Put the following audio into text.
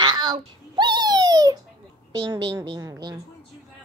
Uh-oh. Whee! Bing, bing, bing, bing.